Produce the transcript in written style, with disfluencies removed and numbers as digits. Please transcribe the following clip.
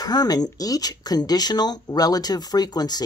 Determine each conditional relative frequency.